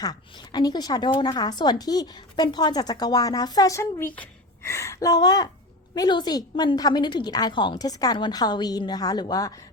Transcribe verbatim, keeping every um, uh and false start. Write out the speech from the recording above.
ค่ะ อันนี้คือ Shadow นะคะ ส่วนที่เป็นพรจากจักรวาลนะ Fashion Week เราว่าไม่รู้สิ มันทำให้นึกถึงกลิ่นอายของเทศกาลวันฮาโลวีนนะคะ หรือว่า